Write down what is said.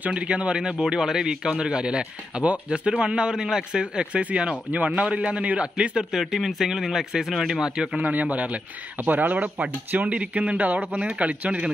എന്ന് പറയുന്നത് ബോഡി വളരെ വീക്കാവുന്ന ഒരു കാര്യം അല്ലേ. അപ്പോൾ ജസ്റ്റ് ഒരു 1 അവർ നിങ്ങൾ എക്സസൈസ് ചെയ്യാനോ, ഇനി 1 അവർ ഇല്ലാന്നുണ്ടെങ്കിൽ ഒരു അറ്റ്ലീസ്റ്റ് ഒരു 30 മിനിറ്റ്സ് എങ്കിലും നിങ്ങൾ എക്സസൈസിന് വേണ്ടി മാറ്റി വെക്കണം എന്നാണ് ഞാൻ പറയാറുള്ളത്. അപ്പോൾ ഒരാൾ ഇവിടെ പഠിച്ചുകൊണ്ടിരിക്കുന്നുണ്ട്, അതോടൊപ്പം തന്നെ കളിച്ചുകൊണ്ടിരിക്കുന്നുണ്ട്.